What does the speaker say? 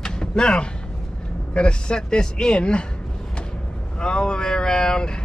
Now, got to set this in all the way around.